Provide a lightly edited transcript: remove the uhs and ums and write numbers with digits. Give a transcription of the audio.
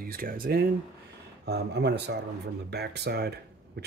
These guys in. I'm going to solder them from the back side, which